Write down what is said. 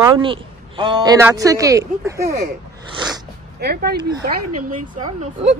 On it. Oh, and I took it. Look at that. Everybody be biting them wings. So I don't know. Look.